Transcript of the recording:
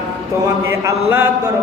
তোমাকে আল্লাহ।